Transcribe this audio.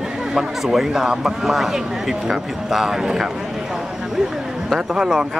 มันสวยงามมากๆผิดหูผิดตาเลย ครับ แต่พ่อรองครับ